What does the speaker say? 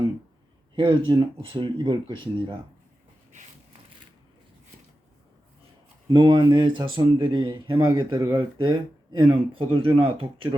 헤어진 옷을 입을 것이니라. 너와 네 자손들이 회막에 들어갈 때에는 포도주나 독주를